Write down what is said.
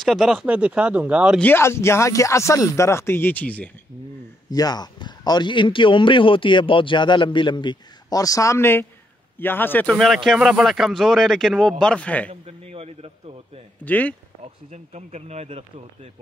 इसका दरख्त मैं दिखा दूंगा। और ये यहाँ के असल दरख्त ये चीज़ें हैं या, और इनकी उम्र होती है बहुत ज़्यादा लंबी लंबी। और सामने यहाँ से तो मेरा कैमरा बड़ा कमज़ोर है, लेकिन वो बर्फ़ है। कम करने वाले दरख्त होते हैं जी, ऑक्सीजन कम करने वाले दरख्त होते हैं।